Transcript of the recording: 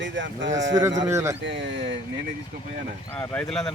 Experience నేనే తీసుకుపోయాను. రైతులందరూ.